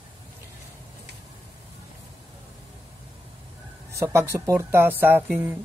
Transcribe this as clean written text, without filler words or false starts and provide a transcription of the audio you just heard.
Sa pagsuporta sa aking